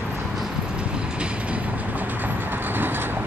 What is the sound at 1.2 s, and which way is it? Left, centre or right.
Train, right.